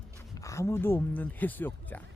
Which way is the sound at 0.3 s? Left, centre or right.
Centre.